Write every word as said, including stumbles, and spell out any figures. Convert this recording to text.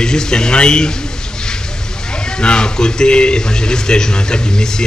Juste ngai na côté évangéliste Jonathan Bimisi.